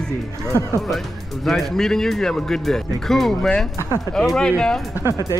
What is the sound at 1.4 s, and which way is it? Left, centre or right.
Speech, centre.